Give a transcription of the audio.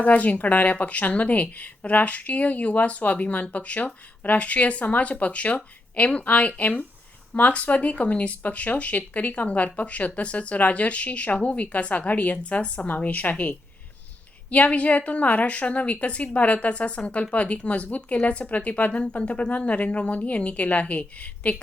जागा जिंकणाऱ्या पक्षांमध्ये राष्ट्रीय युवा स्वाभिमान पक्ष, राष्ट्रीय समाज पक्ष, MIM, मार्क्सवादी कम्युनिस्ट पक्ष, शेतकरी कामगार पक्ष तसंच राजर्षी शाहू विकास आघाडी यांचा समावेश आहे. या विजयातून महाराष्ट्रानं विकसित भारताचा संकल्प अधिक मजबूत केल्याचं प्रतिपादन पंतप्रधान नरेंद्र मोदी यांनी केलं आहे. ते.